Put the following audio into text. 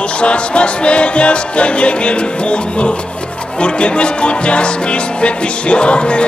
Cosas más bellas que hay en el mundo, ¿por qué no escuchas mis peticiones?